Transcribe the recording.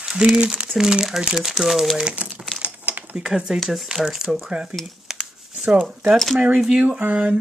These, to me, are just throwaway because they just are so crappy. So that's my review on